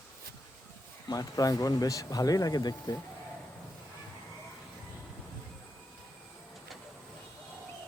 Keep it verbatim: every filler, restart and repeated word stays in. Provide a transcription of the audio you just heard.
মাঠ প্রাঙ্গণ বেশ ভালোই লাগে দেখতে।